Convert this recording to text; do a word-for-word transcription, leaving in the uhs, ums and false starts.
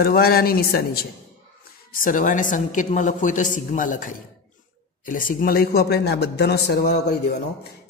સરવાળાની નિશાની છે. સરવાળાને સંકેતમાં લખવું હોય તો સિગ્મા લખાય. એટલે સિગ્મા લખ્યું આપણે ને આ બધાનો સરવાળો કરી દેવાનો.